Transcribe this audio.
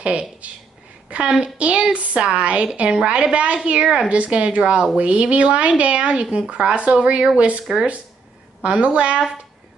Page. Come inside, and right about here, I'm just going to draw a wavy line down. You can cross over your whiskers on the left.